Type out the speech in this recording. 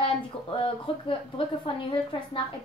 Die Brücke von New Hillcrest nach.